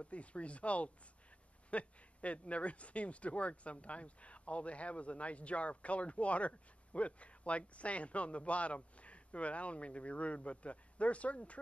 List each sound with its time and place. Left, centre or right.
0.0 s speech: left